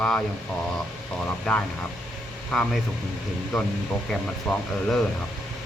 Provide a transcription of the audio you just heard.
ก็ยังพอรับได้นะครับ ถ้าไม่ส่งถึงจนโปรแกรมมันฟ้อง error นะครับ